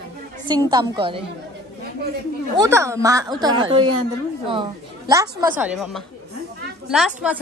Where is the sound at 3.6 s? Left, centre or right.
Right.